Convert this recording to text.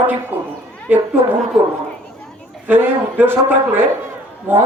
ঠিক করবো, একটু ভুল করবো না, সেই উদ্দেশ্য থাকলে।